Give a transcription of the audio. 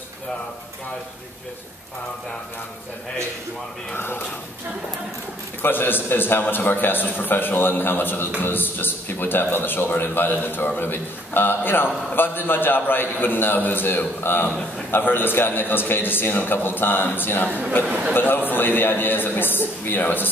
Guys you just found downtown and said, hey, you want to be in the movie? The question is how much of our cast was professional and how much of it was just people we tapped on the shoulder and invited into our movie. You know, if I did my job right, you wouldn't know who's who. I've heard of this guy, Nicolas Cage, I've seen him a couple of times, you know. But hopefully the idea is that we, you know, it's a